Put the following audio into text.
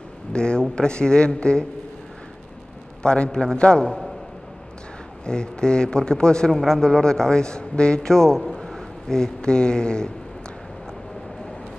De un presidente para implementarlo, porque puede ser un gran dolor de cabeza. De hecho,